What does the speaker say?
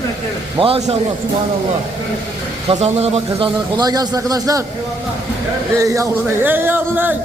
Maşallah, subhanallah. Kazanlara bak kazanlara. Kolay gelsin arkadaşlar. Eyvallah. Ey yavrum ey, ey yavrum ey.